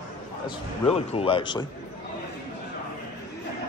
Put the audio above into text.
That's really cool, actually.